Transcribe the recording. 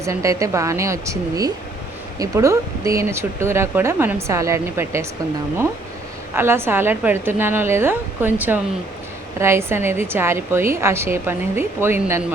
Present అయితే బాగానే వచ్చింది. ఇప్పుడు దీని చుట్టూరా కూడా మనం సాలాడ్ని పెట్టేసుకుందాము. అలా సాలాడ్ పెడుతున్నానో లేదో కొంచెం రైస్ అనేది జారిపోయి ఆ షేప్ అనేది పోయిందనమాట.